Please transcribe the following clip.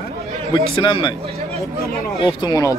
Bu ikkisini ham Optim 16.